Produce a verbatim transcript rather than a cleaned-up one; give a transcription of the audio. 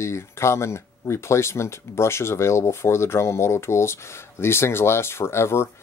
The common replacement brushes available for the Dremel Mototools. These things last forever.